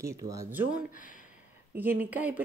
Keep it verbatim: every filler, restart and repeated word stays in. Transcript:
του Ατζούν. Γενικά.